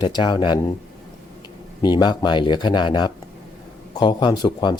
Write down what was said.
ธเจ้านั้น มีมากมายเหลือคณานับ ขอความสุขความ